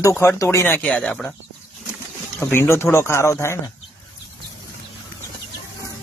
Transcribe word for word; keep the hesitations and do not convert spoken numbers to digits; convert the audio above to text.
તો ખડ તોડી નાખીએ આજે આપણે, તો ભીંડો થોડો ખારો થાય ને.